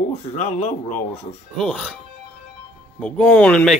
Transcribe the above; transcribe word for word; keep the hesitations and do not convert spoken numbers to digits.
Horses, I love horses. Ugh. Well, go on and make.